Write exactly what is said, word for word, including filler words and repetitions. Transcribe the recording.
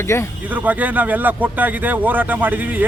ಇದ್ರ ಬಗ್ಗೆ ನಾವೆಲ್ಲ ಕೊಟ್ಟಾಗಿದೆ, ಹೋರಾಟ ಮಾಡಿದೀವಿ.